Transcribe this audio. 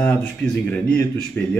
Piso em granito, espelhão.